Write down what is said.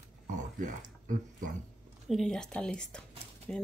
Oh, yeah, it's done. Mire, ya está listo.